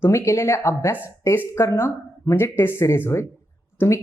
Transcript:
तुम्ही केलेला अभ्यास टेस्ट करणं म्हणजे टेस्ट सिरीज होय. तुम्ही.